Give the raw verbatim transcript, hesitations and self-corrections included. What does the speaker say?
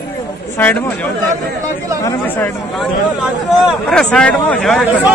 Side में हो जाओ, अरे साइड में, अरे साइड में हो जाओ।